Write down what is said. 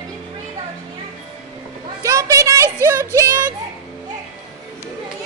Don't be nice to him, Chance!